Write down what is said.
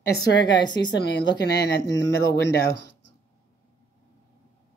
I swear to God, I see somebody looking in the middle window.